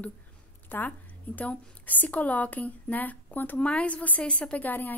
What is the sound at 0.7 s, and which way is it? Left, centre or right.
A woman's voice, left.